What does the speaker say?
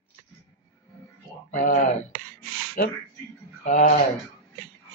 ไป ปึ๊บ ไป